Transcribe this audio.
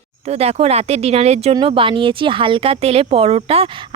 তো দেখো রাতের ডিনারের জন্য বানিয়েছি হালকা তেলে পরোটা।